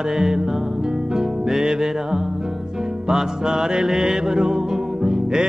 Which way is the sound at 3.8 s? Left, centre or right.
Centre.